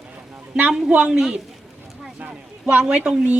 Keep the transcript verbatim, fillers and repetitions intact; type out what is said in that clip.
นำพวงหรีด วางไว้ตรงนี้